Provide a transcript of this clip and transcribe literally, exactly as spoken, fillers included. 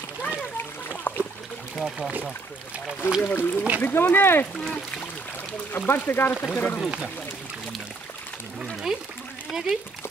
বিক্রমণি আবার থেকে আর একটা।